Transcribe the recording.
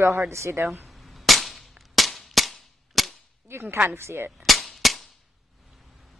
Real hard to see though. You can kind of see it.